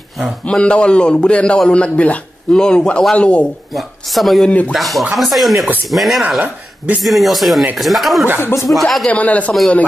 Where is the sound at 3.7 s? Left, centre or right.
Centre.